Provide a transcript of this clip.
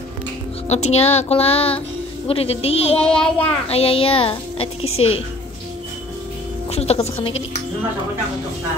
Tingya kola guri di. Ayaya. Ayaya, ati kise. Khul taka sakana gidi.